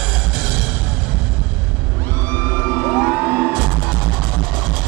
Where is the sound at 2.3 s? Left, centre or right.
Left.